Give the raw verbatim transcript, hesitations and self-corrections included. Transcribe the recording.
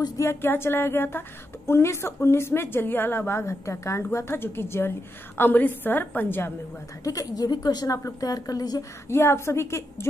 दिया क्या चलाया गया था, तो उन्नीस सौ उन्नीस में जलियांवाला बाग हत्याकांड हुआ था, जो कि जल अमृतसर पंजाब में हुआ था। ठीक है, ये भी क्वेश्चन आप लोग तैयार कर लीजिए। ये आप सभी के जो।